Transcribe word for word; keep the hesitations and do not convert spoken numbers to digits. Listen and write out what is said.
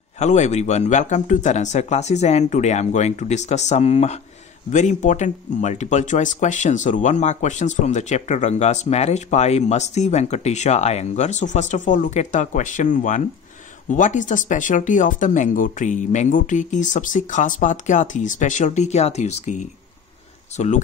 Hello everyone, welcome to Taran Sir Classes, and today I am going to discuss some very important multiple choice questions or one mark questions from the chapter Ranga's Marriage by Masti Venkatesha Iyengar. So first of all, look at the question one. What is the specialty of the mango tree? Mango tree की सबसे खास बात क्या थी, specialty क्या थी उसकी? So look